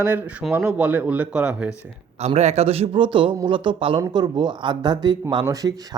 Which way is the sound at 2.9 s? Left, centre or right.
Right.